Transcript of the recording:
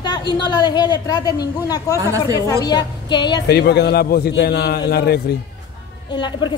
Y no la dejé detrás de ninguna cosa porque sabía que ella se Pero ¿y por qué no la pusiste en la refri? Porque